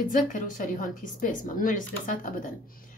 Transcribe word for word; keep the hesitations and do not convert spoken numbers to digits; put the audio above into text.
تذكروا، sorry، هون في space، ممنوع ال space ات ابدا.